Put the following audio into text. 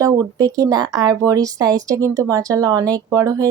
উঠবে কি না। আর বড়ির সাইজটা কিন্তু মাশাআল্লাহ অনেক বড় হয়ে।